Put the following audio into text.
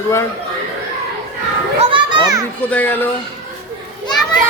একবার। অমৃত কোথায় গেল?